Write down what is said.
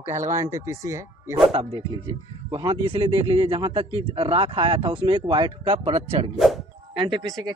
Kahalgaon NTPC है, यहाँ आप देख लीजिए। वो हाथ इसलिए देख लीजिए जहाँ तक कि राख आया था उसमें एक वाइट का परत चढ़ गया। NTPC के।